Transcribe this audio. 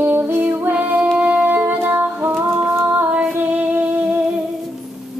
Really where the heart is.